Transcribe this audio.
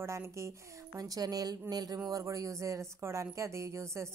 చేసుకోవడానికి, మంచిగా nail remover కూడా యూజ్ చేసుకోవడానికి అది యూజ్.